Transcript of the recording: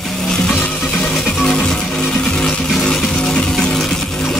(no speech)